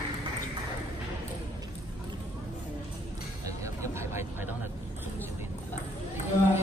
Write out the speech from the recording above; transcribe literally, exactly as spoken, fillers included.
要要排排排到那。